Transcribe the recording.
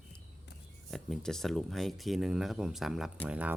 แอดมินจะสรุปให้อีกทีหนึ่งนะครับผมสำหรับหวยลาว